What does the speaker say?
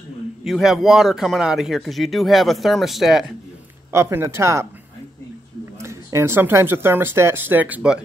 you have water coming out of here, because you do have a thermostat up in the top. And sometimes the thermostat sticks, but